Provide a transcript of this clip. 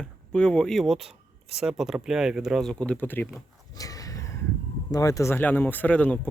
пиво, і от все потрапляє відразу куди потрібно. Давайте заглянемо всередину.